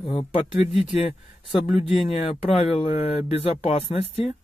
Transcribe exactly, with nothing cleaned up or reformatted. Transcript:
Подтвердите соблюдение правил безопасности.